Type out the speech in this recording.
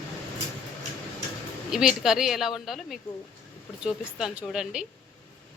వీటి కర్రీ ఎలా వండాలో మీకు ఇప్పుడు చూపిస్తాను చూడండి.